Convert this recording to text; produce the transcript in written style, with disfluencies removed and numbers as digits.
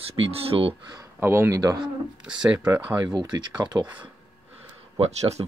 Speed, so I will need a separate high voltage cutoff, which if the